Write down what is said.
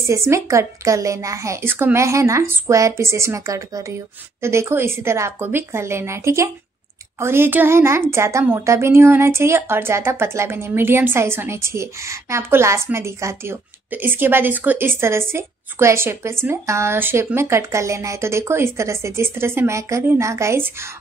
Pieces में cut कर लेना है। इसको मैं है ना स्क्वायर पीसेस में कट कर रही हूँ। तो देखो इसी तरह आपको भी कर लेना है, ठीक है। और ये जो है ना ज़्यादा मोटा भी नहीं होना चाहिए और ज़्यादा पतला भी नहीं, मीडियम साइज़ होने चाहिए। मैं आपको लास्ट में दिखाती हूँ। तो इसके बाद इसको इस तरह से स्क्वायर शेप में कट कर लेना है। तो देखो इस तरह से, जिस तरह से मैं कर रही हूँ ना गाइस,